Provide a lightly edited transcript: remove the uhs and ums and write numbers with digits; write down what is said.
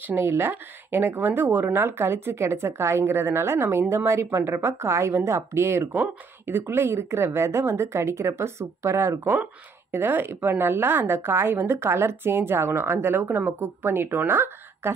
பிரச்சனை இல்லை. எனக்கு வந்து ஒரு நாள் கழித்து கிடைச்ச காய்ங்கிறதுனால நம்ம இந்த மாதிரி பண்ணுறப்ப காய் வந்து அப்படியே இருக்கும். இதுக்குள்ளே இருக்கிற விதை வந்து கடிக்கிறப்ப சூப்பராக இருக்கும். இதை இப்போ நல்லா அந்த காய் வந்து கலர் சேஞ்ச் ஆகணும். அந்த அளவுக்கு நம்ம குக் பண்ணிட்டோன்னா.